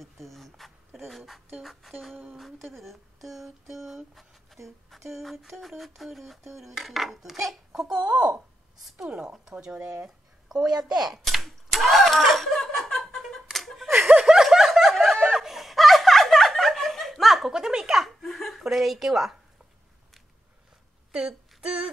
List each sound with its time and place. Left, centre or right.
0.0 s speech: centre
1.6 s a sound: centre
8.0 s a woman's voice: right
9.7 s a woman's voice: right
11.4 s a sound: centre
14.0 s snicker: centre
17.5 s a woman's voice: centre
17.9 s chuckle: centre
18.7 s a woman's voice: centre
21.1 s a sound: centre